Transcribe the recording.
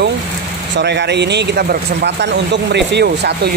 Sore kali ini kita berkesempatan untuk mereview satu